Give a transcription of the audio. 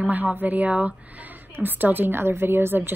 My haul video. I'm still doing other videos. I've just